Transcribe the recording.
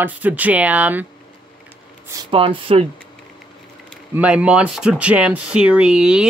Monster Jam sponsored my Monster Jam series.